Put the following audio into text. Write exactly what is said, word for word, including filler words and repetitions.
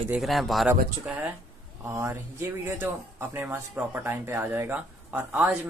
देख रहे हैं बारह बज चुका है और ये वीडियो तो अपने मस्त प्रॉपर टाइम पे आ जाएगा। और आज।